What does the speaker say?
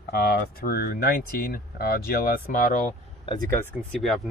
through 19 GLS model. As you guys can see, we have